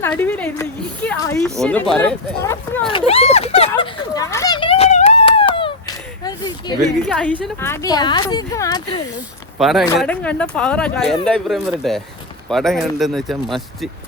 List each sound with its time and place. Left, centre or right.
0.0 s speech: centre
3.1 s a sound: left
6.8 s speech: centre
9.6 s speech: centre